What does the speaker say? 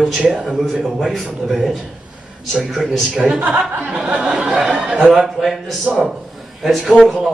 Wheelchair and move it away from the bed so he couldn't escape. And I play him this song. It's called Hello.